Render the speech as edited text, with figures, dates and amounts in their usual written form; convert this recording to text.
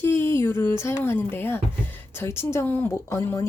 유를 사용하는데요. 저희 친정 어머니.